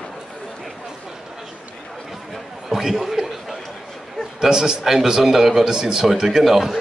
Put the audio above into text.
Okay. Das ist ein besonderer Gottesdienst heute, genau.